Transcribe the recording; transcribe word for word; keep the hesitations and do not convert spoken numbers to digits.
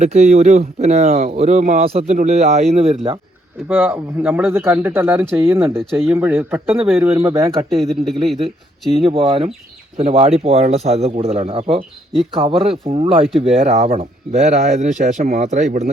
ഇടയ്ക്ക് ഈ ഒരു പിന്നെ ഒരു മാസത്തിന്റെ ഉള്ളിൽ ആയിന്ന് വരില്ല. ഇപ്പോൾ നമ്മളിത് കണ്ടിട്ട് എല്ലാവരും ചെയ്യുന്നുണ്ട്. ചെയ്യുമ്പോഴേ പെട്ടെന്ന് വേര് വരുമ്പോൾ വേഗം കട്ട് ചെയ്തിട്ടുണ്ടെങ്കിൽ ഇത് ചീഞ്ഞു പോകാനും പിന്നെ വാടി പോകാനുള്ള സാധ്യത കൂടുതലാണ്. അപ്പോൾ ഈ കവറ് ഫുള്ളായിട്ട് വേരാവണം. വേരായതിനു ശേഷം മാത്രമേ ഇവിടുന്ന്.